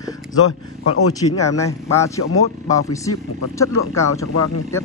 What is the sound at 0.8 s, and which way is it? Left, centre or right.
Speech, left.